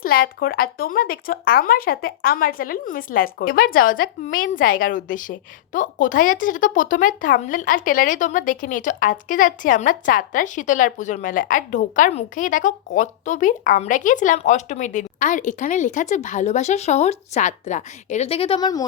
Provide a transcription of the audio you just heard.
ল্যাথখোর, আর তোমরা দেখছো আমার সাথে আমার চ্যানেল মিস ল্যাথখোর। এবার যাওয়া যাক মেন জায়গার উদ্দেশ্যে। তো কোথায় যাচ্ছে সেটা তো প্রথমে থাম্বনেল আর ট্রেলারেই তোমরা দেখে নিয়েছো। আজকে যাচ্ছি আমরা চাতরার শীতলার পুজোর মেলায়। আর ঢোকার মুখেই দেখো কত ভিড়। আমরা গিয়েছিলাম অষ্টমীর দিন। আর এখানে লেখা আছে ভালোবাসার শহর চাতরা। এটা দেখে তো আমার মন